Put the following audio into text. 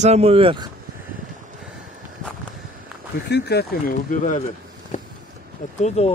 Самый верх. Прикинь, как они убирали. Оттуда.